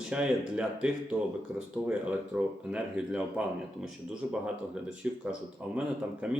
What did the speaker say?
Означає для тих, хто використовує електроенергію для опалення, тому що дуже багато глядачів кажуть, а в мене там камін.